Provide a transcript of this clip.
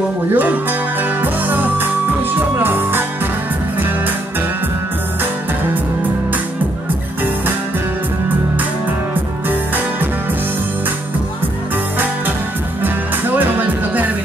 Amúgy, jó? Balra és jobbra. De olyan vagy, mint a Terminátor.